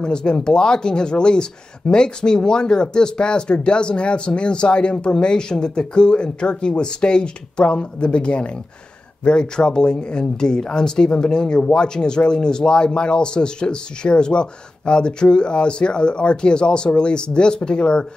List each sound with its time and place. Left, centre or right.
0.0 s speech: left